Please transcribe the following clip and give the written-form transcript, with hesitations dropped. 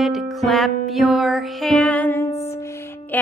Clap your hands.